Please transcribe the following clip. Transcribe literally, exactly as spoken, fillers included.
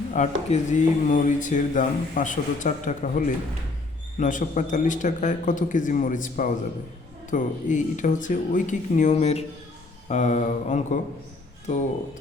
আট কেজি মরিচের দাম পাঁচশত চার টাকা হলে নয়শো পঁয়তাল্লিশ টাকায় কত কেজি মরিচ পাওয়া যাবে? তো এই এটা হচ্ছে ঐকিক নিয়মের অঙ্ক। তো।